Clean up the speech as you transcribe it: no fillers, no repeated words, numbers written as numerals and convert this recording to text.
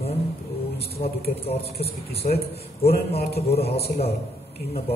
եմ, ու ինձ թվում է դուք այդ կարծիքս կկիսեք, որ այն մարդը, որը հասել է 9